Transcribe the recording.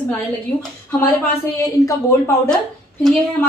बनाने लगी हूँ। हमारे पास है ये इनका गोल्ड पाउडर, फिर ये है हमारे।